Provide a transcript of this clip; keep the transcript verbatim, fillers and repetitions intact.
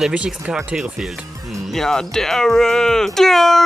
Der wichtigsten Charaktere fehlt. Hm. Ja, Daryl! Daryl!